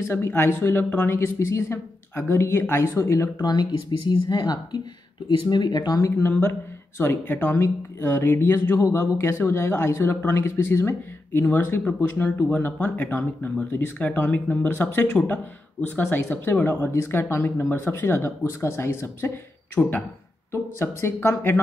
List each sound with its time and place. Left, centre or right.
0.1 s speech: left
3.3 s speech: left
5.5 s speech: left
6.1 s speech: left
19.8 s speech: centre
20.5 s speech: left